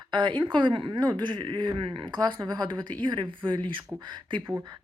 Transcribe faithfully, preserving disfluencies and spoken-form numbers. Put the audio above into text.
Е, Інколи, ну, дуже ем, класно вигадувати ігри в ліжку. Типу,